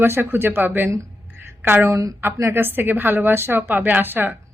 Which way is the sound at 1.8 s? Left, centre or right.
Right.